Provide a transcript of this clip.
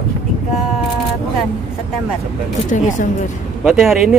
3 bulan September. 3 Desember. Berarti hari ini